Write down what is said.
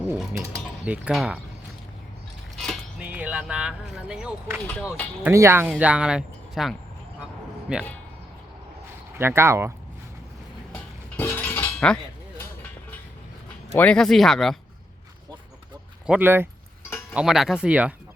โอ้นี่เดก้า นี่ละนะละแนวคนเจ้าชู้ อันนี้ยางอะไร ช่าง ครับ เนี่ย ยางเก้าเหรอ ฮะ โอ้นี่คัสซีหักเหรอ คดครับคด คดเลย เอามาดัดคัสซีเหรอ